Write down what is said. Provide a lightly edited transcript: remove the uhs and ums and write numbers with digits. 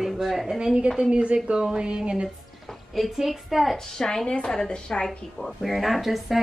And then you get the music going, and it takes that shyness out of the shy people. We are not just